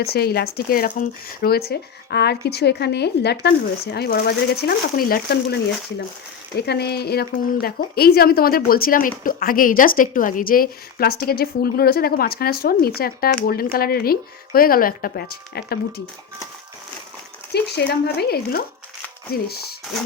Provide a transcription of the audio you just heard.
ইলাস্টিকের এরকম রয়েছে। আর কিছু এখানে লটকান রয়েছে। আমি বড়বাজারে গেছিলাম, তখন এই লটকানগুলো নিয়ে এসেছিলাম। এখানে এরকম দেখো, এই যে আমি তোমাদের বলছিলাম একটু আগেই, জাস্ট একটু আগেই, যে প্লাস্টিকের যে ফুলগুলো রয়েছে, দেখো মাঝখানে স্টোন, নিচে একটা গোল্ডেন কালারের রিং হয়ে গেল, একটা প্যাচ, একটা বুটি। ঠিক সেরকমভাবেই এগুলো জিনিস।